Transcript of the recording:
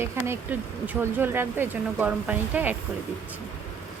এখানে একটু ঝোল ঝোল রাখবো, এর জন্য গরম পানিটা অ্যাড করে দিচ্ছি।